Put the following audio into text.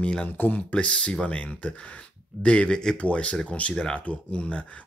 Milan complessivamente deve e può essere considerato un